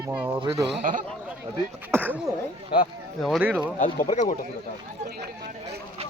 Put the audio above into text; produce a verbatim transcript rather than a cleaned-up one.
ఎవరీడు? అది. ఎవడీడు? అది కొబ్బరికాయ కొట్టదు.